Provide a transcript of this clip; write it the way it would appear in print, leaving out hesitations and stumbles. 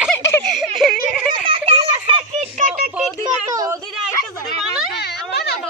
বৌদিরা এসে যদি বানায়।